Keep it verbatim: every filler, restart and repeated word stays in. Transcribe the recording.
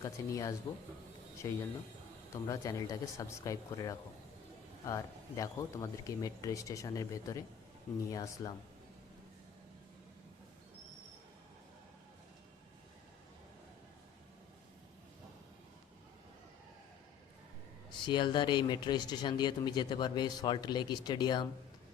কাছে নিয়ে আসবো, সেই জন্য তোমরা চ্যানেলটাকে সাবস্ক্রাইব করে রাখো। আর দেখো, তোমাদেরকে মেট্রো স্টেশনের ভেতরে নিয়ে আসলাম। শিয়ালদার এই মেট্রো স্টেশন দিয়ে তুমি যেতে পারবে salt lake stadium.